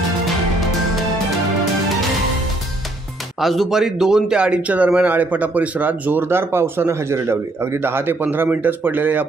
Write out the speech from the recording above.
आज दुपारी 2 ते 2:30च्या दरम्यान आळेफाटा परिसरात जोरदार पावसानं हजेरी लावली. अगदी 10 ते 15 मिनिटंच पडलेल्या या